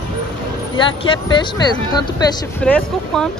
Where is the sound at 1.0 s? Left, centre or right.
Centre.